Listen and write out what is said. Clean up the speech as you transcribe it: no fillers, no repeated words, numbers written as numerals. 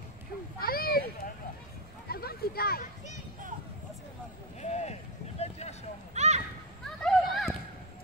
I'm going to die.